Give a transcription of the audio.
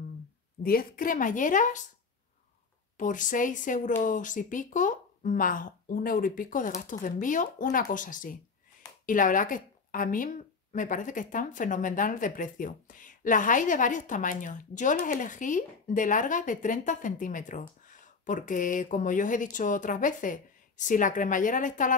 10 cremalleras por 6 euros y pico, más un euro y pico de gastos de envío, una cosa así. Y la verdad que a mí me parece que están fenomenal de precio. Las hay de varios tamaños. Yo las elegí de largas de 30 centímetros, porque como yo os he dicho otras veces, si la cremallera le está